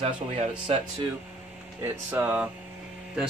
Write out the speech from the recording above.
That's what we have it set to. It's this.